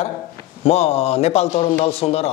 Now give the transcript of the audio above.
म नेपाल तरुण दल सुन्दर।